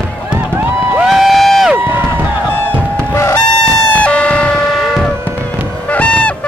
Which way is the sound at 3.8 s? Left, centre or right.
Left.